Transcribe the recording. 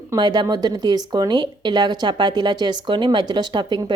మైదా ముద్దను తీసుకొని ఇలాగ చపాతీలా చేసుకొని మధ్యలో స్టఫింగ్.